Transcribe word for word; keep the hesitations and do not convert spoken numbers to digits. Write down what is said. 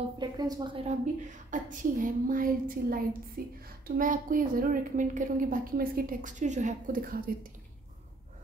Fragrance वगैरह भी अच्छी है, माइल्ड सी, लाइट सी। तो मैं आपको ये ज़रूर रिकमेंड करूँगी। बाकी मैं इसकी टेक्सचर जो है आपको दिखा देती हूँ।